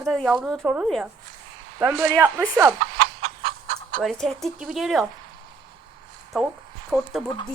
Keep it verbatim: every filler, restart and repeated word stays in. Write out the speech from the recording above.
Yavru olur ya. Ben böyle yaklaşıyorum. Böyle tehdit gibi geliyor. Tavuk tuttu bu.